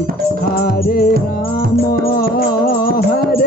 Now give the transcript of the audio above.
Hare Rama, Hare.